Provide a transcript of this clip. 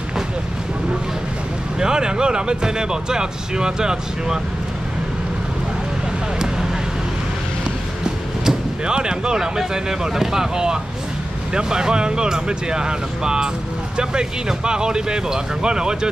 两个两个人欲煎的无？最后一箱啊，最后一箱啊！两个两个人欲煎的无？200块啊，200块两个人欲食啊，200。这八支200块你买无啊？仝款啦，我少。